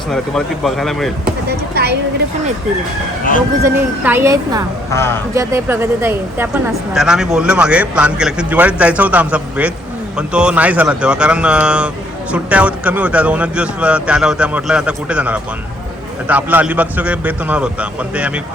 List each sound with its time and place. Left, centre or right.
0.1 s a woman's voice: centre
1.2 s speech: right
3.6 s speech: centre
4.9 s speech: centre
5.3 s a woman's voice: centre